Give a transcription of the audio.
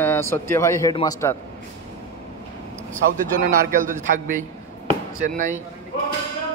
সত্য ভাই হেডমাস্টার। সাউথের জন্য নারকেল তো থাকবেই। চেন্নাই।